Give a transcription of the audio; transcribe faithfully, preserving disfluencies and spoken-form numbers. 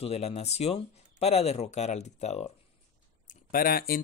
De la nación para derrocar al dictador. Para